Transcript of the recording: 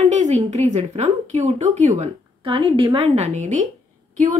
Is increased from Q to Q1. కానీ demand అనేది queue.